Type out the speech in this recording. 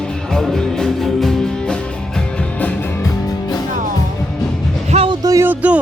How do you do? No. How do you do?